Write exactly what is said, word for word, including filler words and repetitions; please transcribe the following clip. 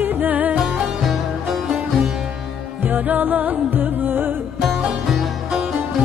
Yaralandı mı?